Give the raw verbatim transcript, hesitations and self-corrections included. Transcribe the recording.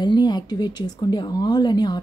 బెల్ని activate చేసుకోండి, all అనే.